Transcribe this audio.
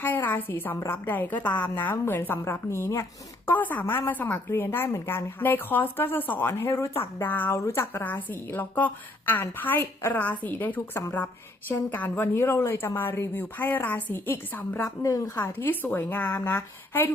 พ่ราศีสำรับใดก็ตามนะ เหมือนสำรับนี้เนี่ยก็สามารถมาสมัครเรียนได้เหมือนกันค่ะ ในคอร์สก็จะสอนให้รู้จักดาว รู้จักราศีแล้วก็อ่านไพ่ราศีได้ทุกสำรับ เช่นกันวันนี้เราเลยจะมารีวิวไพ่ราศีอีกสำรับหนึ่งค่ะ ที่สวยงามนะ ให้